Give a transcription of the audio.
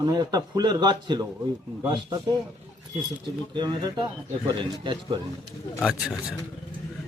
মানে একটা ফুলের গাছ ছিল, ওই গাছটাতে সিসিটিভি ক্যামেরাটা এ করেনি, ক্যাচ করেনি। আচ্ছা আচ্ছা।